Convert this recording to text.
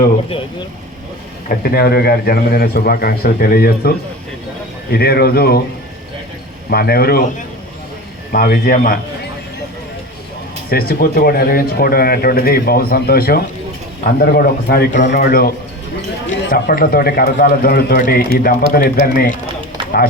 కత్తి నెహ్రూ గారి జన్మదిన శుభాకాంక్షలు తెలియజేస్తూ, ఇదే రోజు మా నెహ్రూ, మా విజయమ్మ షష్టి పూర్తి కూడా నిర్వహించుకోవడం అనేటువంటిది బహు సంతోషం. అందరూ కూడా ఒకసారి ఇక్కడ ఉన్నవాళ్ళు చప్పట్లతోటి, కరతాళ ధ్వనులతోటి ఈ దంపతులు ఇద్దరిని.